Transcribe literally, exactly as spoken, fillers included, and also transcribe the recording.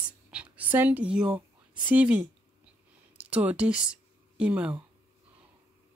Send your C V to this email.